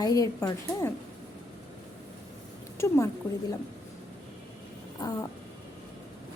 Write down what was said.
বাইরের পার্ট, হ্যাঁ, একটু মার্ক করে দিলাম।